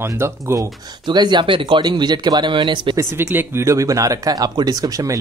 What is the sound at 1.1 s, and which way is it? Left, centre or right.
Speech, right.